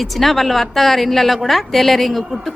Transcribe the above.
ఇచ్చిన వాళ్ళ అత్తగారి ఇళ్ళలో కూడా టైలరింగ్ కుట్టు.